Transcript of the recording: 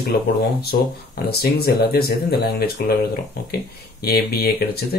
போடுவோம். ஸோ அந்த ஸ்ட்ரிங்ஸ் எல்லாத்தையும் சேர்த்து இந்த லாங்குவேஜ்குள்ள எழுதுறோம். ஓகே, ஏபிஏ கிடைச்சது.